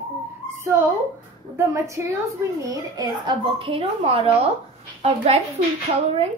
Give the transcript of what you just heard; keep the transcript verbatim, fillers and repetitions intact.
So the materials we need is a volcano model, a red food coloring.